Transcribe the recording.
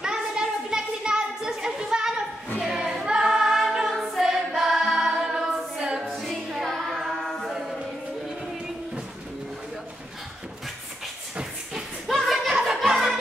Máme na rok na klid nárok zase až do Vánoc. Vánoce, Vánoce přicházejí.